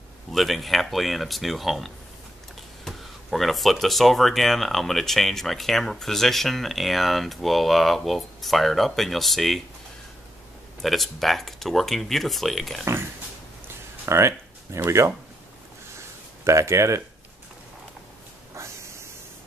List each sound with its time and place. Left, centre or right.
0.3 s speech: centre
10.8 s speech: centre
14.0 s music: right
14.9 s speech: right
16.4 s speech: right
18.5 s a sound: right